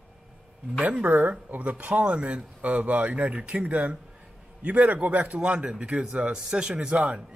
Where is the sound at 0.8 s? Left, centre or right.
Right.